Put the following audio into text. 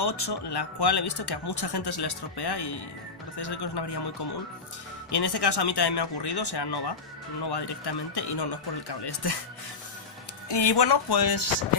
8, la cual he visto que a mucha gente se le estropea y parece ser que es una avería muy común. Y en este caso a mí también me ha ocurrido, o sea, no va directamente y no es por el cable este. Y bueno, pues.